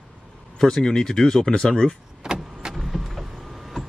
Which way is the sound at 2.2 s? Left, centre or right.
Centre.